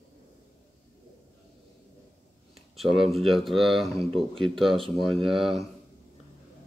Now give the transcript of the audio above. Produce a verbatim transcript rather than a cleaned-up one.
Salam sejahtera untuk kita semuanya.